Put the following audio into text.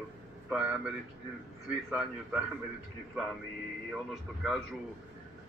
Taj američki, svi sanjaju taj američki san i ono što kažu,